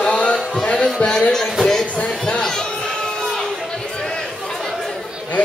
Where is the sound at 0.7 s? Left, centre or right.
Centre.